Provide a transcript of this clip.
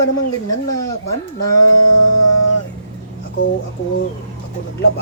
Naman ganyan na, kwan, na ako naglaba.